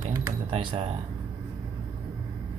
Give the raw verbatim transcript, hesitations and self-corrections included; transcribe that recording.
Punta tayo sa